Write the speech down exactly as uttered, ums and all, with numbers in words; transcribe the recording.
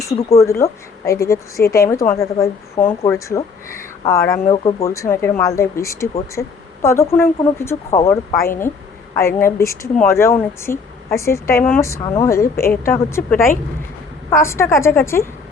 শুরু করে দিল। আর এদিকে সেই টাইমে তোমার দাদাভাই ফোন করেছিল, আর আমি ওকে বলছিলাম এখানে মালদায় বৃষ্টি পড়ছে। ততক্ষণ আমি কোনো কিছু খবর পাইনি, আর এখানে বৃষ্টির মজাও নিচ্ছি। আর সেই টাইমে আমার স্নানও হয়ে গেছে। এটা হচ্ছে প্রায় পাঁচটা কাছাকাছি।